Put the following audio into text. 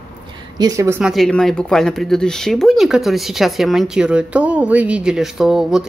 Если вы смотрели мои буквально предыдущие будни, которые сейчас я монтирую, то вы видели, что вот